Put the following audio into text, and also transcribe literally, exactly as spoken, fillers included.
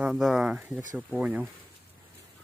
Да, да, я все понял.